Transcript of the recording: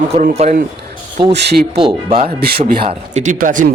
নামকরণ করেন পো শি পো বা বিশ্ববিহার। এটি প্রাচীন।